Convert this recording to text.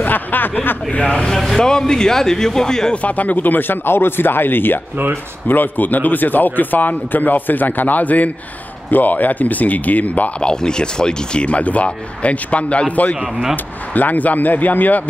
Tamam, Digi, hadi, wir probieren. Ja, Probefahrt haben wir gut überstanden. Auto ist wieder heile hier. Läuft. Läuft gut. Ne? Du bist jetzt auch gefahren, können wir auf Phil seinen Kanal sehen. Ja, er hat ihm ein bisschen gegeben, war aber auch nicht jetzt voll gegeben. Also war entspannt, also voll langsam, ne? Langsam, ne? Wir haben hier,